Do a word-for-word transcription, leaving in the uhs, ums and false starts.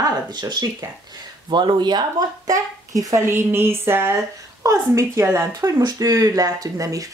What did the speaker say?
Nálad is a siker. Valójában te kifelé nézel, az mit jelent, hogy most ő lehet, hogy nem is.